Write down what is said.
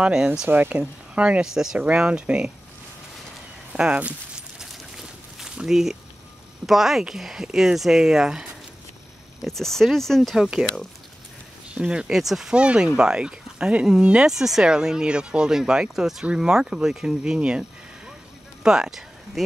In so I can harness this around me. The bike is it's a Citizen Tokyo, and it's a folding bike. I didn't necessarily need a folding bike, though it's remarkably convenient. But the